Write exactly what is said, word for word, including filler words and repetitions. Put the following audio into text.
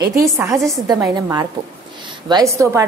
ఇది సహజ సిద్ధమైన మార్పు. వయసుతో పాటు.